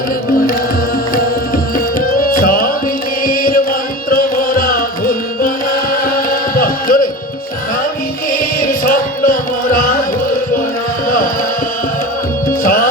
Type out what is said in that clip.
স্বামীজির মন্ত্র মোরা ভুলব না। বাহ, জোরে। স্বামীজির স্বপ্ন মোরা ভুলব না।